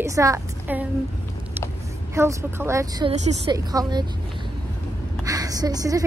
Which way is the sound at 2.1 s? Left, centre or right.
Centre.